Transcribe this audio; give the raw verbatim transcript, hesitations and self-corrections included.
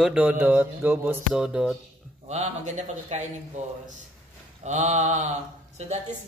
Go Dodot, go Boss Dodot. Wow, maganda pagkakain ni boss. Ah, so that is.